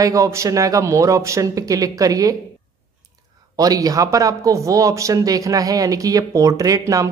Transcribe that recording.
एक ऑप्शन आएगा, मोर ऑप्शन पे क्लिक करिए और यहाँ पर आपको वो ऑप्शन देखना है, यानी कि ये पोर्ट्रेट नाम।